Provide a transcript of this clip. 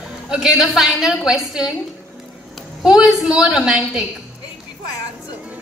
Okay, the final question. Who is more romantic? Hey, before I answer.